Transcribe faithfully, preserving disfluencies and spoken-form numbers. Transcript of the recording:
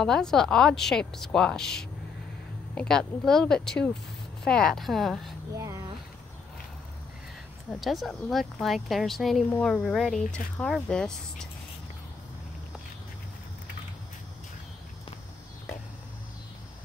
That's an odd-shaped squash. It got a little bit too fat, huh? Yeah. So it doesn't look like there's any more ready to harvest.